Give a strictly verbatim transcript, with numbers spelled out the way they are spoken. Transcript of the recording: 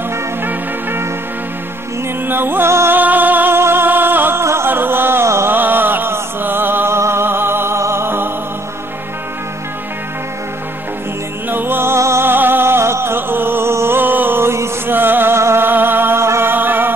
Nina waa ka arwaaxsaa, nina waa ka ooysaa.